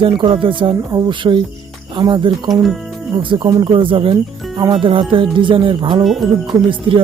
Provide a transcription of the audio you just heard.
Design করাতে চান অবশ্যই আমাদের কমেন্ট বক্সে কমেন্ট করে যাবেন। আমাদের হাতে ডিজাইনের ভালো অভিজ্ঞ মিস্ত্রি।